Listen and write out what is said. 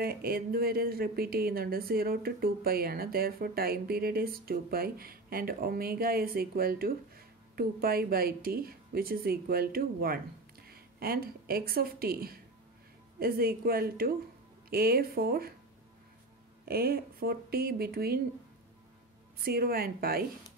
എന്തുവരെ repeat ചെയ്യുന്നുണ്ട്? 0 to 2 pi ആണ്. Therefore, time period is 2 pi and omega is equal to 2 pi by T, which is equal to 1, and x of t is equal to a for t between 0 and pi.